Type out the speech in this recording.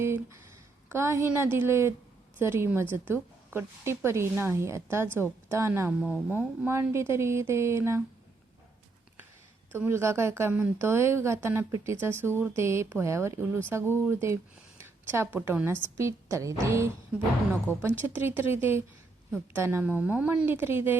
काही ना दिले जरी मज तू कट्टीपरी नाही आता, झोपताना मऊ मऊ मांडी तरी देना. तो मुलगा काय काय म्हणतोय? गाताना पिटीचा सूर दे, पोह्यावर उलुसा गूळ दे, चहा पुटवण्यास पीठ तरी दे, बूट नको पण छत्री तरी दे, झोपताना मऊ मऊ मांडी तरी दे.